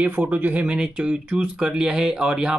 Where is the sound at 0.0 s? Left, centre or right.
Right.